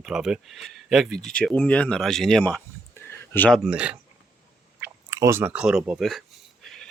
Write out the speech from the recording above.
Uprawy. Jak widzicie, u mnie na razie nie ma żadnych oznak chorobowych.